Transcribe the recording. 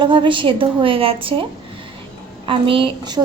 ভালোভাবে সেদ্ধ হয়ে গেছে। আমি